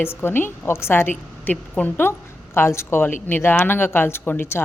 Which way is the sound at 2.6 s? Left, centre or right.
Left.